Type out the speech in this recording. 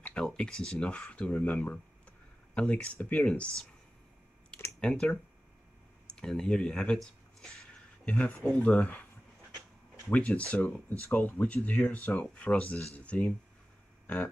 LX is enough to remember. LXAppearance. Enter. And here you have it. You have all the widgets, so it's called widget here, so for us this is the theme.